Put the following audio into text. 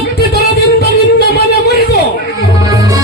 ತರದಿಂದ ನಿನ್ನ ಮನೆ ಮುರಿದು.